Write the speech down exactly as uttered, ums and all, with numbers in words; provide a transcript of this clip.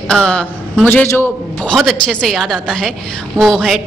आ, मुझे जो बहुत अच्छे से याद आता है वो है।